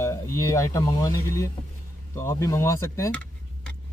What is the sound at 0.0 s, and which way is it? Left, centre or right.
Speech, centre.